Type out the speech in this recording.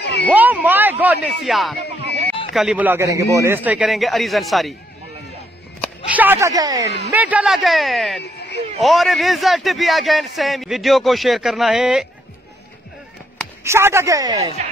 वो my goodness यार, कलीमुल्लाह करेंगे बॉल, स्ट्राइक करेंगे Ariz Ansari. Shot again, middle again और रिजल्ट भी again same. Video को शेयर करना है। Shot again.